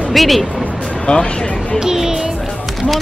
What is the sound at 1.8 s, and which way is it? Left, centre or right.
Music, centre.